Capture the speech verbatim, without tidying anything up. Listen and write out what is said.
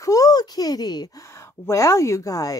Cool kitty. Well, you guys.